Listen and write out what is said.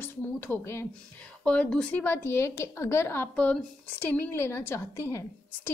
Smooth हो गए हैं। और दूसरी बात यह है कि अगर आप स्टीमिंग लेना चाहते हैं,